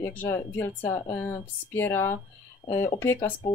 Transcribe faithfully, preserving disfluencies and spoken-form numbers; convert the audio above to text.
Jakże wielce wspiera opieka społeczna.